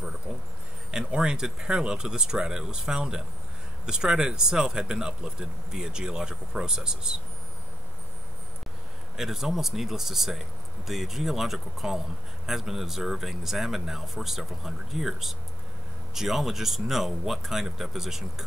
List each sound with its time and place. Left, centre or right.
0.9 s speech: centre
9.1 s speech: centre